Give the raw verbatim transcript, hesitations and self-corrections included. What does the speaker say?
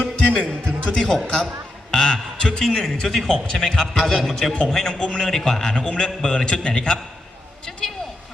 ชุดที่ หนึ่ง ถึงชุดที่ หก ครับ อ่าชุดที่หนึ่งถึงชุดที่ หก ใช่ไหมครับเดี๋ยวผมเดี๋ยวผมให้น้องอุ้มเลือกดีกว่าอ่าน้องอุ้มเลือกเบอร์อะไรชุดไหนดีครับ ชุดที่หก